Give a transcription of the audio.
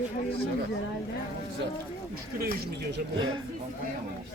Güzel. 3 kilo 100 mü diyorsun bu?